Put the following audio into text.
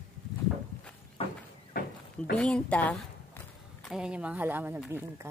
Binta. Ayan yung mga halaman ng bingka.